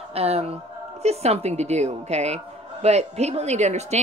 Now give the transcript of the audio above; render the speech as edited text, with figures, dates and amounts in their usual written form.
It's just something to do, okay? But people need to understand.